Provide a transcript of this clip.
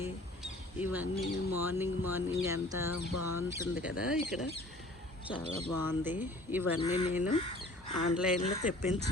ఇవన్నీ morning morning ఎంత బాగుంటుంది కదా, ఇక్కడ చాలా బాగుంది. ఇవన్నీ నేను ఆన్లైన్లో తెప్పించు.